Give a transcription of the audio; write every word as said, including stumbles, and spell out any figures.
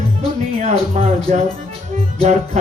দুনিয়ার মাজার যার।